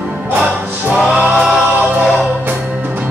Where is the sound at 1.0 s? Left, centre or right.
Centre.